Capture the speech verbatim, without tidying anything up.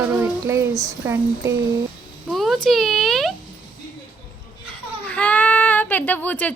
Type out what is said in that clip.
ఎట్లా చేస్తారు అంటే బూచి, పెద్ద బూచి.